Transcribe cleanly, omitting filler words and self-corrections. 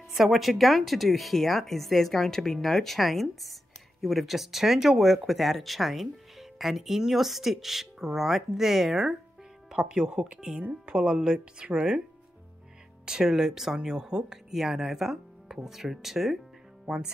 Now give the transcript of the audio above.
So what you're going to do here is there's going to be no chains. You would have just turned your work without a chain, and in your stitch right there, pop your hook in, pull a loop through, 2 loops on your hook, yarn over, pull through 2, 1